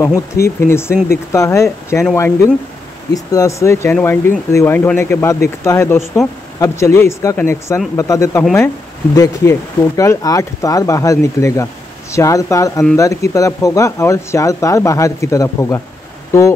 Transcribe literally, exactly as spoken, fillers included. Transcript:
बहुत ही फिनिशिंग दिखता है चैन वाइंडिंग। इस तरह से चैन वाइंडिंग रिवाइंड होने के बाद दिखता है दोस्तों। अब चलिए इसका कनेक्शन बता देता हूँ मैं। देखिए टोटल आठ तार बाहर निकलेगा, चार तार अंदर की तरफ होगा और चार तार बाहर की तरफ होगा। तो।